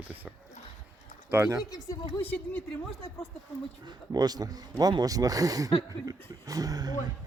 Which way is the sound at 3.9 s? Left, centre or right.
Right.